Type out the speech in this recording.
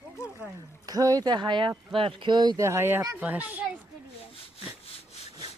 Köyde hayat var, köyde hayat var. Karıştırayım.